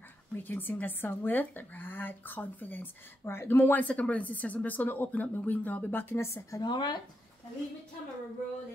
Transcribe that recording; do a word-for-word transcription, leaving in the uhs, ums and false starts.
We can sing that song with right confidence. Right, give me one second, brothers and sisters. I'm just going to open up my window. I'll be back in a second, all right? I leave my camera rolling.